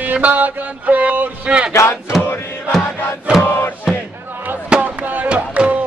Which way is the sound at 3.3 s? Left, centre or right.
Right.